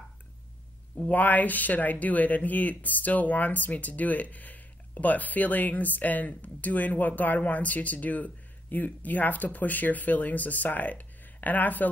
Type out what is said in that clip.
Why should I do it? And he still wants me to do it. But feelings and doing what God wants you to do, you have to push your feelings aside. And I feel